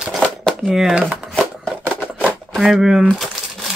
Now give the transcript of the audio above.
Yeah. My room.